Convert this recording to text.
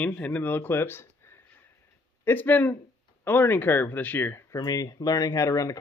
In the little clips. It's been a learning curve this year for me, learning how to run the